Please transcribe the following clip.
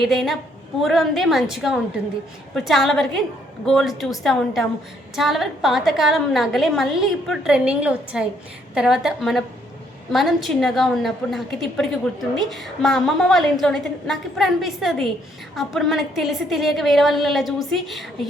ఏదైనా పూర్వందే మంచిగా ఉంటుంది. ఇప్పుడు చాలా వరకు గోల్డ్ చూస్తూ ఉంటాము. చాలా వరకు పాతకాలం నగలే మళ్ళీ ఇప్పుడు ట్రెండింగ్లో వచ్చాయి. తర్వాత మనం చిన్నగా ఉన్నప్పుడు నాకైతే ఇప్పటికీ గుర్తుంది, మా అమ్మమ్మ వాళ్ళ ఇంట్లోనైతే నాకు ఇప్పుడు అనిపిస్తుంది, అప్పుడు మనకు తెలిసి తెలియక వేరే వాళ్ళని అలా చూసి.